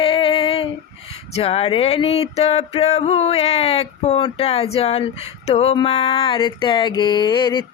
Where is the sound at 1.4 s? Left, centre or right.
Left.